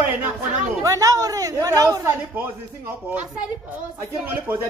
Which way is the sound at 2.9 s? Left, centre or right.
Right.